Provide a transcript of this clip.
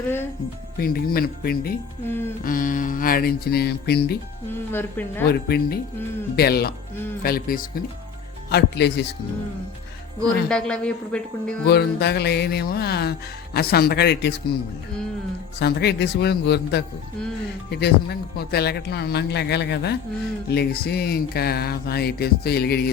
పిండికి మినపపిండి, ఆడించిన పిండి, వరిపిండి, బెల్లం కలిపేసుకుని అట్లు వేసేసుకునేవాళ్ళు. గోరింటాకులు అవి ఎప్పుడు పెట్టుకుండేవారు? గోరింటాకులు అయ్యనేమో ఆ సంతకాడ ఎట్టేసుకునేవాళ్ళు. సంతకాడ ఎట్టేసుకోవడం గోరింటాకు ఎట్టేసుకున్నాక తెల్లగట్లు అన్నంగా లెగాలి కదా, లెగిసి ఇంకా ఎట్టేస్తూ ఎలిగడిగి.